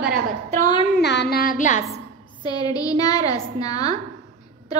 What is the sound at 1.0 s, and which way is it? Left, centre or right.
Music, left.